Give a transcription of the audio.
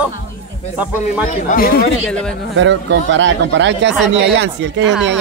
Sapo mi máquina. Pero comparar el que hace Nia Yancy, el que hizo Nia.